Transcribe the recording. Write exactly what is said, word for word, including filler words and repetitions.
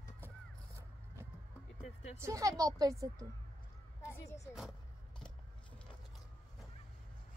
چی خیلی با پرس تو؟